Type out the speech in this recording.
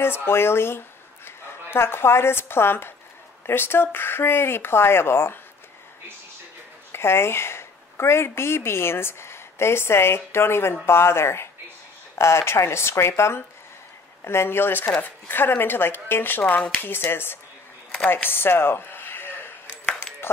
As oily, not quite as plump. They're still pretty pliable. Okay, grade B beans, they say don't even bother trying to scrape them. And then you'll just kind of cut them into like inch-long pieces, like so.